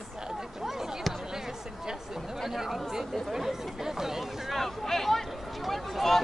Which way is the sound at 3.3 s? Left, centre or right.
Centre.